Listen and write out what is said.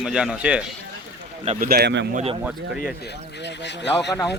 મજાનો છે અને બધા અમે મોજે મોજ કરીએ છીએ. લાવ કાના, હું.